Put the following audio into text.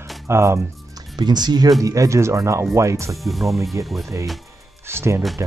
But you can see here the edges are not white like you would normally get with a standard deck.